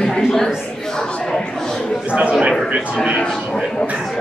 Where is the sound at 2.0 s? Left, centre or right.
Right.